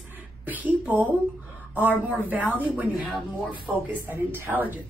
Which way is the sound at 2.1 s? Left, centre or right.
Right.